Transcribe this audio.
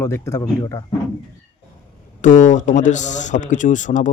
দেখতে থাকো ভিডিওটা। তো তোমাদের সব কিছু শোনাবো।